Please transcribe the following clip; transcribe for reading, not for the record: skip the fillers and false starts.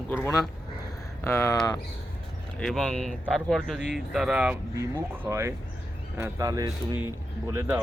করব না। এবং তারপর যদি তারা বিমুখ হয়, তাহলে তুমি বলে দাও।